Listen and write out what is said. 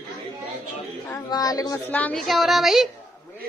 वालेकुम अस्सलाम। ये क्या हो रहा है भाई?